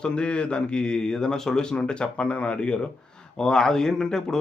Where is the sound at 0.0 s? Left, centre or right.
Left.